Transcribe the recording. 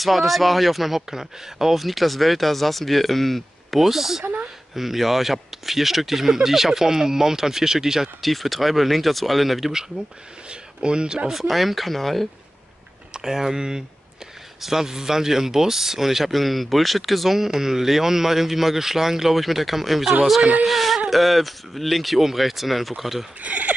Das war hier auf meinem Hauptkanal. Aber auf Niklas Welt, da saßen wir im Bus. Noch ein Kanal? Ja, ich habe vier Stück, die ich habe momentan vier Stück, die ich aktiv betreibe. Link dazu alle in der Videobeschreibung. Und auf einem Kanal, waren wir im Bus und ich habe irgendeinen Bullshit gesungen und Leon mal irgendwie mal geschlagen, glaube ich, mit der Kamera. Irgendwie sowas. So, ja. Link hier oben rechts in der Infokarte.